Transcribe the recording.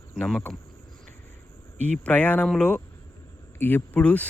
నమ్మకం. ఈ ప్రయాణంలో ఎప్పుడూ.